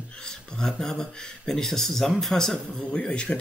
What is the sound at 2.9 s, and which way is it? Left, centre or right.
Speech, left.